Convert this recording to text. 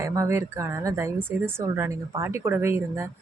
பயமாகவே இருக்குது. அதனால் தயவு செய்து சொல்கிறேன், நீங்கள் பாட்டி கூடவே இருங்க.